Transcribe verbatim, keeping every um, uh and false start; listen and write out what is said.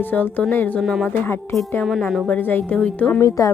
চলতো না, এর জন্য আমাদের হাঁটতে হাঁটতে আমার নানু বাড়ি যাইতে হইতো। আমি তার।